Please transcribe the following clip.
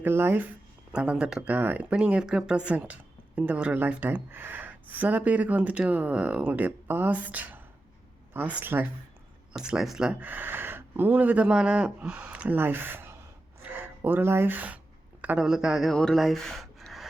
Life நடந்துகிட்ருக்கா? இப்போ நீங்கள் இருக்கிற ப்ரெசன்ட் இந்த ஒரு லைஃப் டைம். சில பேருக்கு வந்துட்டு உங்களுடைய பாஸ்ட் லைஃப்ஸில் மூணு விதமான லைஃப். ஒரு லைஃப் கடவுளுக்காக, ஒரு லைஃப்.